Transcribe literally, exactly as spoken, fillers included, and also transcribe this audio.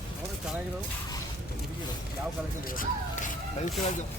ಅವರು ಚೆನ್ನಾಗಿರೋ ಹುಡುಗಿರು ಯಾವ ಕಾಲೇಜಲ್ಲಿ ಇರೋದು? Science college.